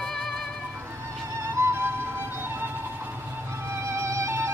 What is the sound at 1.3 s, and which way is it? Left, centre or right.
Music, right.